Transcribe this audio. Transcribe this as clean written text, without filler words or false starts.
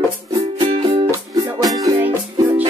Not Wednesday, not